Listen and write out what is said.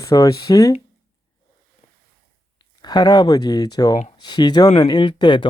서시 할아버지죠. 시조는 일대동.